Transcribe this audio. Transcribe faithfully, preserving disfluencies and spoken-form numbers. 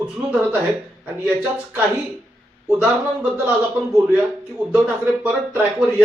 उचलून धरत आहेत आणि याच्याच काही उदाहरणांबद्दल आज आपण बोलूया की उद्धव ठाकरे परत ट्रॅकवर.